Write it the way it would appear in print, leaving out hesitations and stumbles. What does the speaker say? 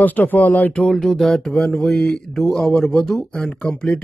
First of all, I told you that when we do our wudu and complete